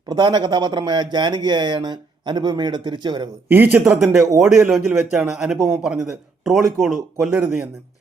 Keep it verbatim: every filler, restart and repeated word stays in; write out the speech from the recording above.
പ്രധാന കഥാപാത്രമായ ജാനകിയായാണ് അനുപമയുടെ തിരിച്ചുവരവ്. ഈ ചിത്രത്തിന്റെ ഓഡിയോ ലോഞ്ചിൽ വെച്ചാണ് അനുപമ പറഞ്ഞത് ട്രോളിക്കോളൂ, കൊല്ലരുത് എന്ന്.